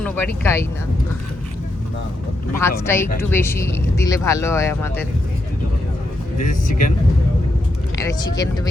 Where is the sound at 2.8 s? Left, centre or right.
Centre.